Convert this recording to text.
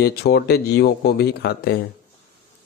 ये छोटे जीवों को भी खाते हैं।